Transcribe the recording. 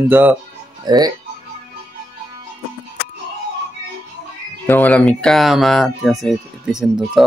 Tengo mi cama, estoy diciendo todo.